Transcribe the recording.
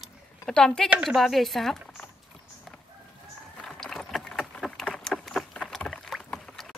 បន្តមកទៀតខ្ញុំច្របល់វាឲ្យសព្វ។